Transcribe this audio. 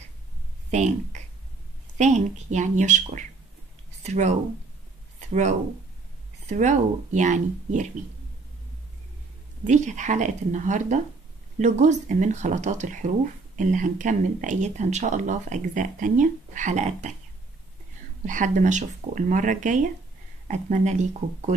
Thank، thank يعني يشكر. Throw، throw، throw يعني يرمي. دي كانت حلقة النهاردة لجزء من خلطات الحروف اللي هنكمل بقيتها إن شاء الله في أجزاء تانية في حلقات تانية. ولحد ما أشوفكم المرة الجاية، أتمنى ليكم كل.